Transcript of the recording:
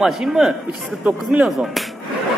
Mashinmi? 349 million so'm.